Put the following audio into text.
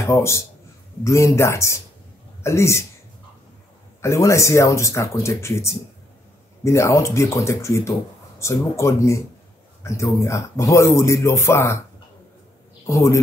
House doing that. At least when I say I want to start content creating, meaning I want to be a content creator, some people called me and tell me, "Ah, bàbá, o lè lọ far, o lè."